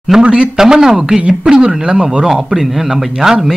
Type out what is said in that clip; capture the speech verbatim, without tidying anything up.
நம்மளுடைய தமன்னாவுக்கு இப்படி ஒரு நிலைமை வரும் அப்படின்னு நம்ம யாருமே